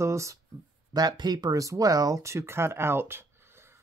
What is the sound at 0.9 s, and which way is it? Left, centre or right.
Speech, right.